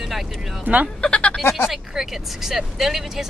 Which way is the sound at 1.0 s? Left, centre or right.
Left.